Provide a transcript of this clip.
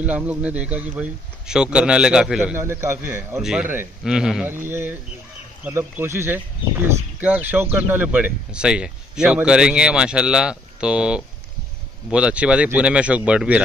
हम लोग ने देखा कि भाई शौक करने वाले काफी लोग करने वाले काफी है और बढ़ रहे हैं। हमारी ये मतलब कोशिश है कि इसका शौक करने वाले बढ़े। सही है, शौक करेंगे माशाल्लाह तो बहुत अच्छी बात है। पुणे में शौक बढ़ भी रहा।